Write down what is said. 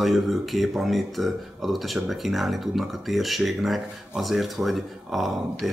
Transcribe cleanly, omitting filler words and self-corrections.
A jövőkép, amit adott esetben kínálni tudnak a térségnek azért, hogy a